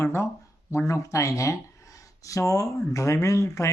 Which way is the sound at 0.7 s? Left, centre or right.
Left.